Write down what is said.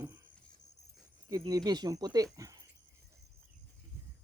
Kidney beans, yung puti.